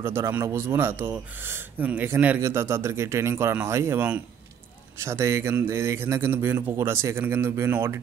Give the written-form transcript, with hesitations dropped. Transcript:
ওটা তো আমরা বুঝবো না। তো এখানে আর কি তাদেরকে ট্রেনিং করানো হয়। এবং সাথে এখানে কিন্তু বিভিন্ন পুকুর আছে, এখানে কিন্তু বিভিন্ন।